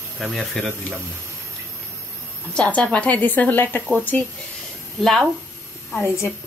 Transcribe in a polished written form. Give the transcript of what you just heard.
আমি আর ফেরত দিলাম না। চাচা পাঠাই দিছে হলো একটা কচি লাউ আর এই যে।